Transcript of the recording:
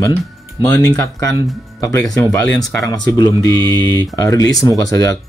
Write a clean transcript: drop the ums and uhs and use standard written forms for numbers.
Meningkatkan aplikasi mobile yang sekarang masih belum dirilis, semoga saja.